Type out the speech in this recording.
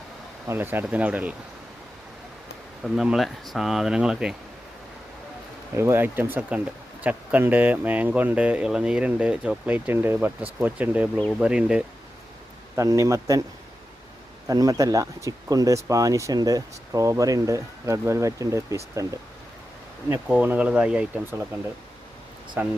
വെള്ളച്ചാട്ടത്തിന്റെ അവിടെയുള്ളത്. അപ്പം നമ്മളെ സാധനങ്ങളൊക്കെ ഐറ്റംസൊക്കെ ഉണ്ട്. ചക്ക ഉണ്ട്, മാംഗോ ഉണ്ട്, ഇളനീരുണ്ട്, ചോക്ലേറ്റ് ഉണ്ട്, ബട്ടർ സ്കോച്ച് ഉണ്ട്, ബ്ലൂബെറി ഉണ്ട്, തണ്ണിമത്തൻ, തണ്ണിമത്തല്ല, ചിക്കുണ്ട്, സ്പാനിഷ് ഉണ്ട്, സ്ട്രോബെറി ഉണ്ട്, റെഡ് വെൽവെറ്റ് ഉണ്ട്, പിസ്ത ഉണ്ട്. പിന്നെ കോണുകൾ ഇതായി ഐറ്റംസുകളൊക്കെ ഉണ്ട്. സൺ.